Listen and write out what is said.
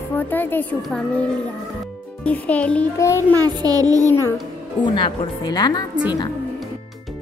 Fotos de su familia. Y Felipe y Marcelina. Una porcelana china.